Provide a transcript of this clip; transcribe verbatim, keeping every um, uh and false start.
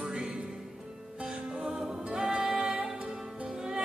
Free.